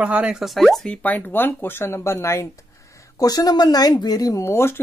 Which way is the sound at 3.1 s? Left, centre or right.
Left.